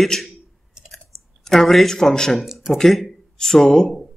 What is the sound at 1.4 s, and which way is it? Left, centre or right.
Speech, centre.